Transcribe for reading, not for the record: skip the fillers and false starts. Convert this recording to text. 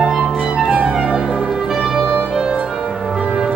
(no speech)